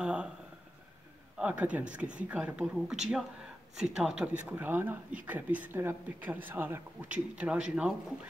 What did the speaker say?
Akademski zigar Borugdžija, citatom iz Kurana, ikre bisme rabbikel halak, uči i traži nauku.